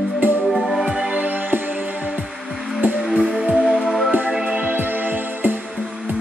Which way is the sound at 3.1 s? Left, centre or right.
Right.